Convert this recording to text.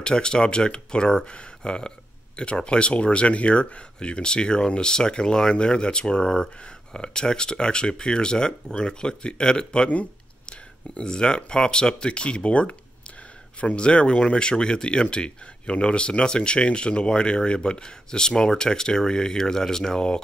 Text object, put our placeholder is in here. As you can see here on the second line there, that's where our text actually appears at. We're going to click the edit button. That pops up the keyboard. From there, we want to make sure we hit the empty. You'll notice that nothing changed in the white area, but the smaller text area here, that is now all